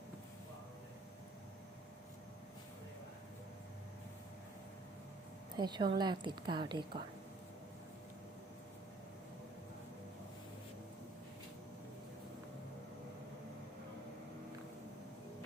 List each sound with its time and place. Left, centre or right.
5.5 s a woman's voice: centre